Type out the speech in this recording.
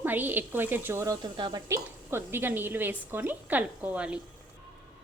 మరి ఎక్కువైతే జోరు అవుతుంది కాబట్టి కొద్దిగా నీళ్ళు వేసుకొని కలుపుకోవాలి.